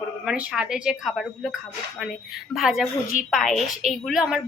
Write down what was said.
মানে স্বাদে যে খাবারগুলো খাবো, মানে ভাজাভুজি, পায়েস, এইগুলো আমার।